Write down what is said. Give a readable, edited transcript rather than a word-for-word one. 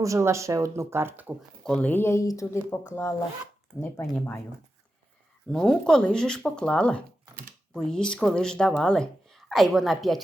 Обнаружила ще одну картку. Коли я її туди поклала, не понімаю. Ну, коли ж поклала, бо їсть коли ж давали. А й вона 5.